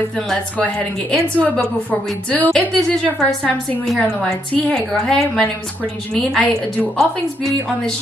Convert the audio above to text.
Then let's go ahead and get into it. But before we do, if this is your first time seeing me here on the YT, hey girl, hey, my name is Courtney Jinean. I do all things beauty on this